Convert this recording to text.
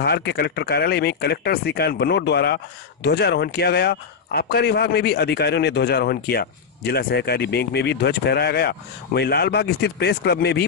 धार के कलेक्टर कार्यालय में कलेक्टर श्रीकांत बनोट द्वारा ध्वजारोहण किया गया। आबकारी विभाग में भी अधिकारियों ने ध्वजारोहण किया। जिला सहकारी बैंक में भी ध्वज फहराया गया। वहीं लालबाग स्थित प्रेस क्लब में भी